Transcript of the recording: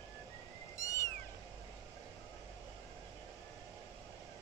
(no speech)